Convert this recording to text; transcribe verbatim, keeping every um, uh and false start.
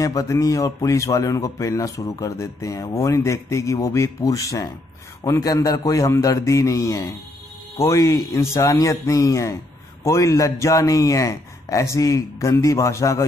पत्नी और पुलिस वाले उनको पेलना शुरू कर देते हैं। वो नहीं देखते कि वो भी एक पुरुष हैं, उनके अंदर कोई हमदर्दी नहीं है, कोई इंसानियत नहीं है, कोई लज्जा नहीं है। ऐसी गंदी भाषा का।